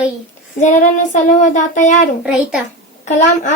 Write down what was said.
ಜನರನ್ನು ಸಲಹುವ ದಾತ ಯಾರು? ರೈತ. ಕಲಾಂ.